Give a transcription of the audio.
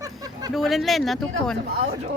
ดูเล่นๆนะทุกคน Zum Auto.